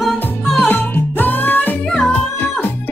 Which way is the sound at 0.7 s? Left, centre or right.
Left.